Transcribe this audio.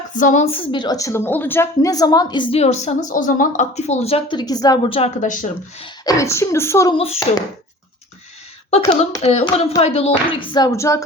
Zamansız bir açılım olacak. Ne zaman izliyorsanız o zaman aktif olacaktır İkizler Burcu arkadaşlarım. Evet, şimdi sorumuz şu. Bakalım, umarım faydalı olur İkizler Burcu.